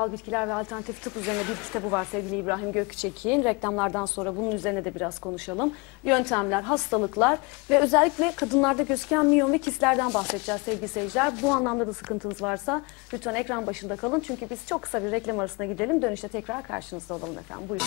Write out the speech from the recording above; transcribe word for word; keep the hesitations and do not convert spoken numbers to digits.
Bitkiler ve alternatif tıp üzerine bir kitabı var sevgili İbrahim Gökçek'in. Reklamlardan sonra bunun üzerine de biraz konuşalım. Yöntemler, hastalıklar ve özellikle kadınlarda gözüken miyom ve kistlerden bahsedeceğiz sevgili seyirciler. Bu anlamda da sıkıntınız varsa lütfen ekran başında kalın. Çünkü biz çok kısa bir reklam arasına gidelim. Dönüşte tekrar karşınızda olalım efendim. Buyurun.